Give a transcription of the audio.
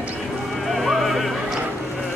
(no speech)